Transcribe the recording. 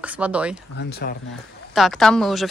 С водой. Гончарная. Так, там мы уже.